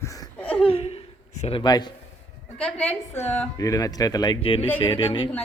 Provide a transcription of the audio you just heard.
సరే, bye. Okay friends. Video నచ్చినైతే like చేయండి, share చేయండి.